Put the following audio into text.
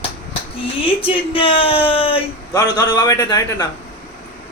কিছু নাই। ধরো ধরো বাবা, এটা না, এটা না।